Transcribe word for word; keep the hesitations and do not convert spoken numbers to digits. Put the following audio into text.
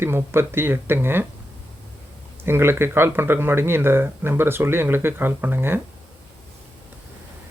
முப்பத்தி எட்டுங்க. எங்களுக்கு கால் பண்ணுறதுக்கு முன்னாடிங்க இந்த நம்பரை சொல்லி எங்களுக்கு கால் பண்ணுங்கள்.